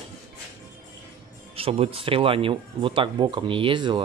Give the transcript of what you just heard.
Чтобы стрела не вот так боком не ездила.